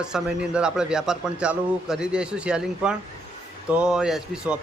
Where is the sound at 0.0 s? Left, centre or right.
Centre.